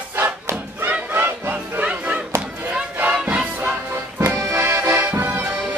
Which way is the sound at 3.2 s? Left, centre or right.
Centre.